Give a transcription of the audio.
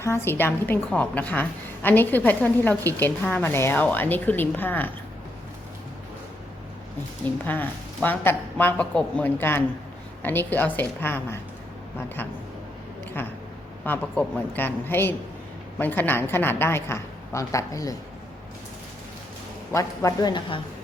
ผ้าสีดำที่เป็นขอบนะคะ อันนี้คือ pattern ที่เราขีดเกณฑ์ผ้ามาแล้ว อันนี้คือริมผ้า นี่ริมผ้า วางตัดวางประกบเหมือนกัน อันนี้คือเอาเศษผ้ามาทำค่ะ วางประกบเหมือนกัน ให้ มันขนานขนาดได้ค่ะ วางตัดได้เลย วัดด้วยนะคะ